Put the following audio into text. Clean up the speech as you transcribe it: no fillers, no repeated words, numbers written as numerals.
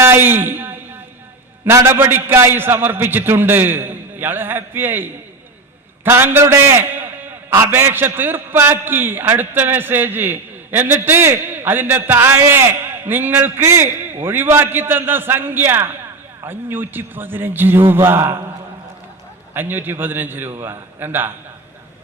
നടപടിക്കായി സമർപ്പിച്ചിട്ടുണ്ട്. ഇയാള് ഹാപ്പിയായി. താങ്കളുടെ അപേക്ഷ തീർപ്പാക്കി. അടുത്ത മെസ്സേജ്. എന്നിട്ട് അതിന്റെ താഴെ നിങ്ങൾക്ക് ഒഴിവാക്കി തന്ന സംഖ്യ 515 രൂപ. 515 രൂപ. കണ്ട?